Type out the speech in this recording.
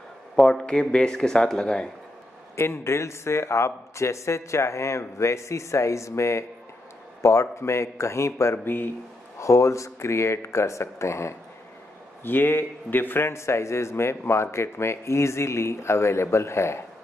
Pot के base के साथ लगाएं। इन ड्रिल से आप जैसे चाहें वैसी साइज़ में पॉट में कहीं पर भी होल्स क्रिएट कर सकते हैं। ये डिफरेंट साइजेस में मार्केट में इजीली अवेलेबल है।